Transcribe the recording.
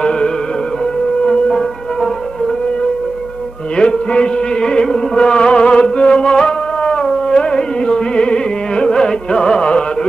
Yetiş imdadıma ey şivekârım.